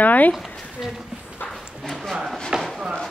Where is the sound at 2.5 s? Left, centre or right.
Right.